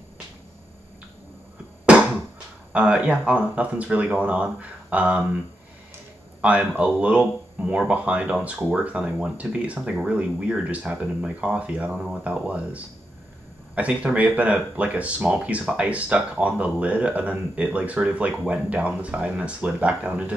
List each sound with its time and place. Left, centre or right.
2.7 s speech: centre
6.8 s speech: right